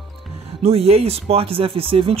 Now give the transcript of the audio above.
No EA Sports FC